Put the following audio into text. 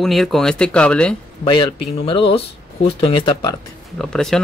Unir con este cable, va a ir al pin número 2, justo en esta parte. Lo presionamos.